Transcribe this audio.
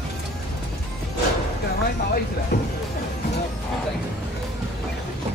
名前可愛いくらい。